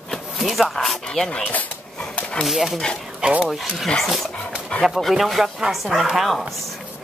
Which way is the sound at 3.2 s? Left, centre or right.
Centre.